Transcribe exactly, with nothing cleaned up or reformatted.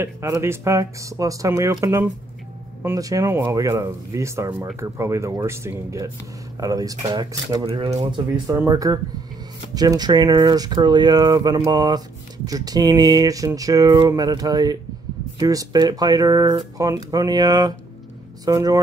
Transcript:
Out of these packs last time we opened them on the channel. Well, we got a V-Star marker, probably the worst thing you can get out of these packs. Nobody really wants a V-Star marker. Gym Trainers, Kirlia, Venomoth, Dratini, Chinchou, Meditite, Deuce Spider, Ponia, Sojourn.